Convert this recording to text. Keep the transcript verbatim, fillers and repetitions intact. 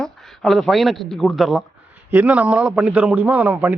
அல்லது ஃபைனை கட்டி கொடுத்துர்லாம். என்ன நம்மளால் பண்ணித்தர முடியுமோ அதை நம்ம பண்ணி.